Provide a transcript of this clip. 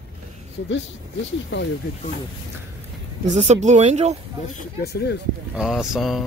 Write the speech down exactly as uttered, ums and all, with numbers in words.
So this this is probably a good photo. Is this a Blue Angel? Yes, yes it is. Awesome.